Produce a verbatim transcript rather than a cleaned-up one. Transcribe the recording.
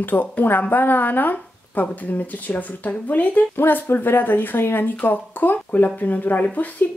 Una banana, poi potete metterci la frutta che volete, una spolverata di farina di cocco, quella più naturale possibile.